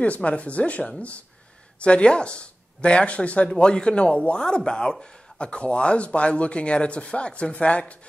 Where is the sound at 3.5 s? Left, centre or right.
Left.